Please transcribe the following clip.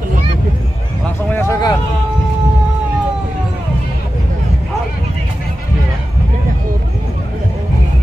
Langsung menyesuaikan.